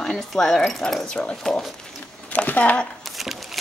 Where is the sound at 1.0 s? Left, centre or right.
Left.